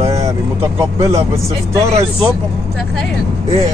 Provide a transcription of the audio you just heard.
يعني متقبلها، بس فطار الصبح. تخيل. إيه؟